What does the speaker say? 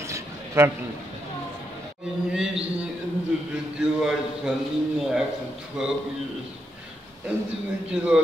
Thank you. Been using individualized funding now for 12 years. Individualized.